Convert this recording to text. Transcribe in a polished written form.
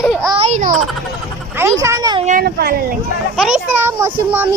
Oh, I know. Anong channel nga? Ano pangalan lang? Charis Ramos, yung mommy.